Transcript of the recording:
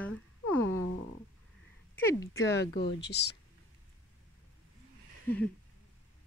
Oh, good girl, gorgeous.